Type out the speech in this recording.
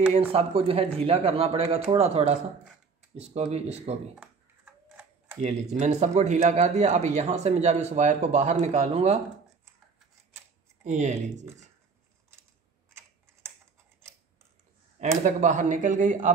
इन सब को जो है ढीला करना पड़ेगा थोड़ा थोड़ा सा, इसको भी इसको भी। ये लीजिए, मैंने सबको ढीला कर दिया। अब यहाँ से मैं जब इस वायर को बाहर निकालूंगा, ये लीजिए एंड तक बाहर निकल गई। अब